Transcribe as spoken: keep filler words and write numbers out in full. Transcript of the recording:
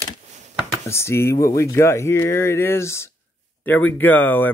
Let's see what we got here. It is. There we go.